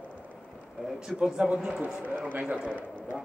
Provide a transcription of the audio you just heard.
Czy pod zawodników organizatora, prawda?